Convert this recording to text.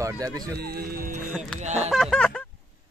घर जाँदैछु।